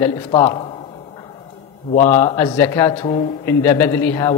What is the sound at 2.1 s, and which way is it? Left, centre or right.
Speech, centre.